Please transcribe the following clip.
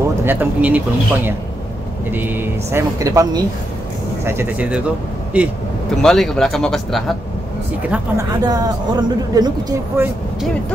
Oh, ternyata mungkin ini penumpang ya. Jadi saya mau ke depan mi. Saya cerita-cerita itu, ih, kembali ke belakang mau ke istirahat. Ih, kenapa nak ada orang duduk di anuku, cewek, cewek tuh.